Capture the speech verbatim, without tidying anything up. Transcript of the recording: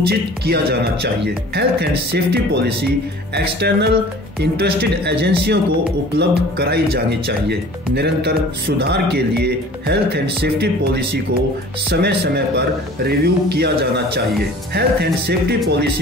सूचित किया जाना चाहिए। Health and safety policy external interested एजेंसियों को उपलब्ध कराई जानी चाहिए। निरंतर सुधार के लिए health and safety policy को समय समय पर रिव्यू किया जाना चाहिए। Health and safety policy.